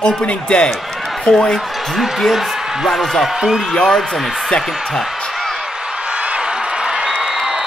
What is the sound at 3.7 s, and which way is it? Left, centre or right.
Speech, left.